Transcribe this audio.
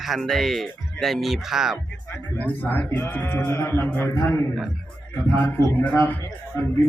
ท่านได้มีภาพ กลุ่มวิสาหกิจชุมชนนะครับนำโดยท่าน ประธานกลุ่มนะครับท่านวิ